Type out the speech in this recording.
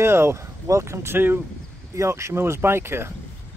Welcome to Yorkshire Moors Biker.